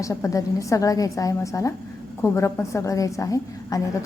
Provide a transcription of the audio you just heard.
अशा पद्धतीने सगळा घ्यायचा आहे मसाला, खोबरं पण सगळं घ्यायचं आहे. आणि आता.